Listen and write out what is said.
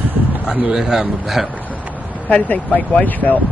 I knew they had my back. How do you think Mike Wyche felt?